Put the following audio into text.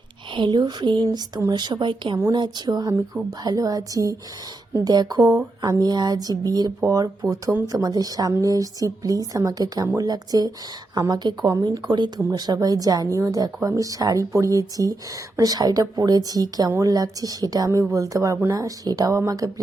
Hello friends, তোমরা সবাই কেমন আছো? আমি খুব ভালো আছি। দেখো, আমি আজ বিয়ের পর প্রথম তোমাদের সামনে এসেছি। প্লিজ আমাকে কেমন লাগছে আমাকে কমেন্ট করে তোমরা সবাই জানিও। দেখো, আমি শাড়ি পরিয়েছি, মানে শাড়িটা পরেছি, কেমন লাগছে সেটা আমি বলতে পারবো না, সেটাও আমাকে।